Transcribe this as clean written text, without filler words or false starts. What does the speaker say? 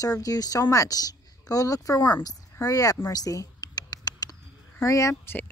Served you so much. Go look for worms. Hurry up, Mercy. Hurry up.